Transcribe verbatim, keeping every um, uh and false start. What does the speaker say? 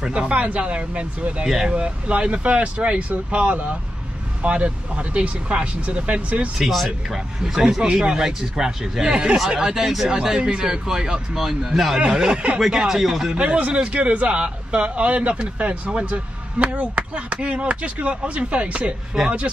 The fans out there are mental, weren't they? Yeah. They were like in the first race at Parlour, I had a, I had a decent crash into the fences. like, Decent crash. So he even rates his crashes. Yeah. Yeah, I, I don't think, I don't think they were quite up to mine though. No, no, we'll get to yours in a minute. It wasn't as good as that, but I ended up in the fence and I went to, and they were all clapping. I just because I, I was in thirty-six. Like, Yeah. I just.